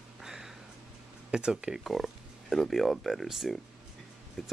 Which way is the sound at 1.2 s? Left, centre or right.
Right.